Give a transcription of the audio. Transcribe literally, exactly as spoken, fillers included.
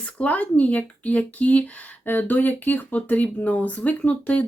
Складні, які, до яких потрібно звикнути.